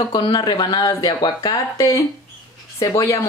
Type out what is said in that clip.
Con unas rebanadas de aguacate, cebolla.